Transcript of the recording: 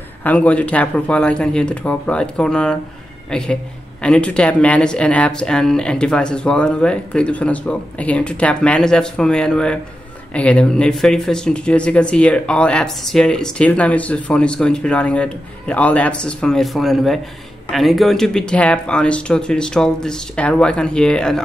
I'm going to tap profile icon here in the top right corner. Okay, I need to tap manage and apps and device as well anyway. Click this one as well. Okay, I need to tap manage apps from here anyway. Okay, then the very first thing to do, as you can see here, all apps here, still now your phone is going to be running it, all the apps is from your phone anyway. And you're going to be tap on install to install this arrow icon here and